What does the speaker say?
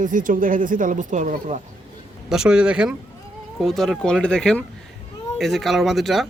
চোখ দেখাইতেছি, তাহলে বুঝতে পারবেন আপনারা। দর্শক, এই যে দেখেন কবুতরের কোয়ালিটি দেখেন, এই যে কালার মাদিটা।